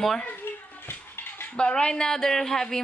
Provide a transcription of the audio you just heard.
More. But right now they're having